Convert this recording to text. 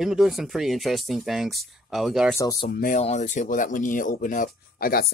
We've been doing some pretty interesting things. We got ourselves some mail on the table that we need to open up. I got